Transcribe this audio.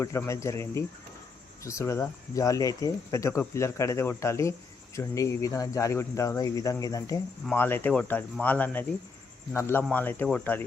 కొట్టడం అయితే జరిగింది. చూస్తారు కదా, జాలి అయితే ప్రతి ఒక్క పిల్లర్ కాడ అయితే కొట్టాలి. చూడండి, ఈ విధంగా జాలి కొట్టిన తర్వాత ఈ విధంగా ఏంటంటే మాల్ అయితే కొట్టాలి. మాల్ అనేది నల్ల మాల్ అయితే కొట్టాలి.